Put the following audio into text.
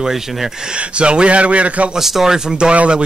Here. So we had a couple of story from Doyle that we.